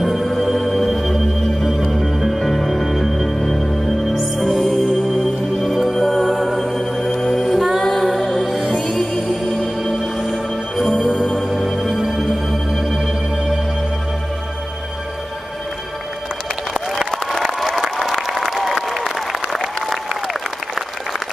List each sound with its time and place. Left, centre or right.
0.2 s music: centre
8.7 s music: centre
9.1 s music: centre
11.0 s music: right
11.4 s music: centre
12.4 s organ: centre
17.4 s applause: centre